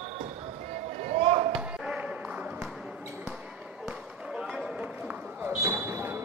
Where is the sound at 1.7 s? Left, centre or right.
Centre.